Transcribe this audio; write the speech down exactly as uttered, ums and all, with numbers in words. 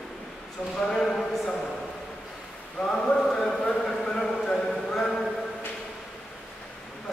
Sompare sama. Raanwat kitail pren kat pena kitail pren.